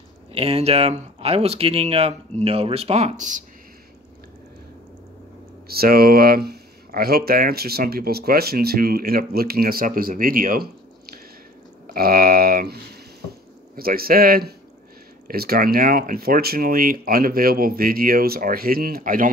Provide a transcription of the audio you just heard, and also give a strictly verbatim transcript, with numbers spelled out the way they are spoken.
And um, I was getting uh, no response. So um, I hope that answers some people's questions who end up looking us up as a video. Um, as I said, it's gone now. Unfortunately, unavailable videos are hidden. I don't